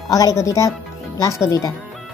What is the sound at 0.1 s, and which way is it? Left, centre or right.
Speech, centre.